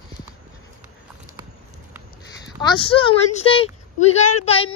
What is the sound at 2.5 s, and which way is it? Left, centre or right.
Speech, centre.